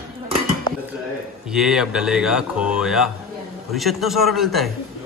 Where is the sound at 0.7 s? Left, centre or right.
Centre.